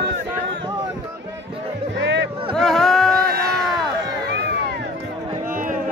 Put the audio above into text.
ओहो।